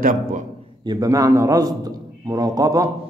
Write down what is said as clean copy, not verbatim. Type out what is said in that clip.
تتبع. يبقى معنى رصد مراقبة.